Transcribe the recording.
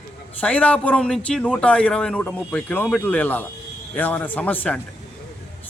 సైదాపురం నుంచి 120-130 కిలోమీటర్లు వెళ్ళాలి ఏమైనా సమస్య అంటే.